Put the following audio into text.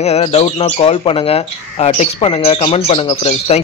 ஏதாவது டவுட்னா கால் பண்ணுங்கள், டெக்ஸ்ட் பண்ணுங்கள், கமெண்ட் பண்ணுங்கள் ஃப்ரெண்ட்ஸ். Thank.